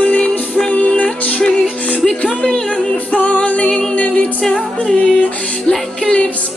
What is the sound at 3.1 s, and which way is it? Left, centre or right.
Music, left.